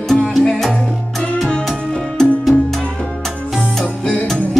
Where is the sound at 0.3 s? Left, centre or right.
Centre.